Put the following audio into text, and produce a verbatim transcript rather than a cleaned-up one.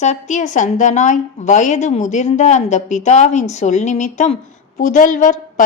சத்தியசந்தனாய் வயது முதிர்ந்த அந்தப் பிதாவின் சொல் நிமித்தம் புதல்வர்.